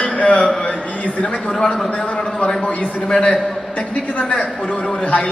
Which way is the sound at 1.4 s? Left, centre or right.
Left.